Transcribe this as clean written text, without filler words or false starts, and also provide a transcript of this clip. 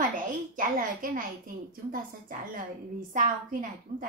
Mà để trả lời cái này thì chúng ta sẽ trả lời vì sao khi nào chúng ta.